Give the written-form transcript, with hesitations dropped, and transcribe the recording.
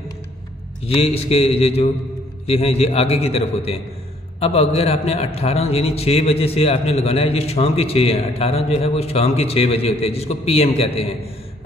ये इसके ये जो ये हैं ये आगे की तरफ होते हैं। अब अगर आपने 18 यानी 6 बजे से आपने लगाना है, ये शाम के 6 हैं, 18 जो है वो शाम के 6 बजे होते हैं जिसको PM कहते हैं।